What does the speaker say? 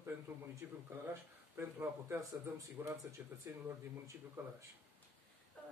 Pentru municipiul Călărași, pentru a putea să dăm siguranță cetățenilor din municipiul Călărași.